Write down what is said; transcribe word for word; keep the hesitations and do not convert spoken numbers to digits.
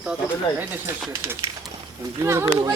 এই যে শেষ শেষ শেষ।